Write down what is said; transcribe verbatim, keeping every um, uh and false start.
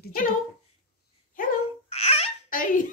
Hello. Hello. Ay.